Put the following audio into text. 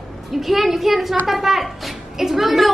You can, it's not that bad. It's really not.